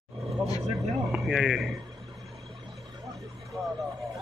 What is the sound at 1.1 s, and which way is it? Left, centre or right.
Speech, centre.